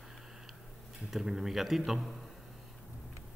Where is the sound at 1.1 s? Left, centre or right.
Centre.